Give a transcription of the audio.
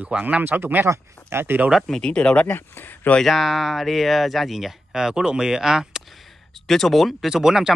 Khoảng 50-60 mét thôi. Đấy, từ đầu đất mình tính từ đầu đất nhé. Rồi ra đi ra gì nhỉ? Quốc lộ 10 tuyến số 4, tuyến số 4 500.